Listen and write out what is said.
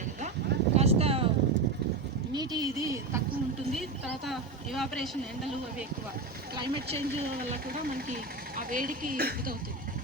కదా, కాస్త నీటి ఇది తక్కువ ఉంటుంది. తర్వాత ఇవాపరేషన్, ఎండలు అవి ఎక్కువ. క్లైమేట్ చేంజ్ వల్ల కూడా మనకి ఆ వేడికి ఇదవుతుంది.